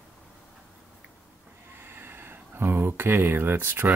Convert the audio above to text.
Okay, let's try